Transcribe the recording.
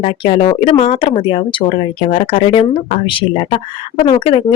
ഉണ്ടാക്കിയാലോ? ഇത് മാത്രം മതിയാവും ചോറ് കഴിക്കാൻ, വേറെ കറിയുടെ ഒന്നും ആവശ്യമില്ല കേട്ടോ. അപ്പോൾ നമുക്കിത്.